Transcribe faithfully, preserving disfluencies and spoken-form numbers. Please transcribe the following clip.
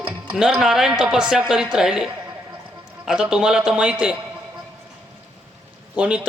नर नारायण तपस्या करीत राहिले. आता तुम्हाला तर माहित आहे, कोणी.